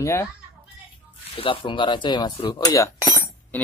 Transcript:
Kita bongkar aja ya Mas Bro. Oh ya, ini.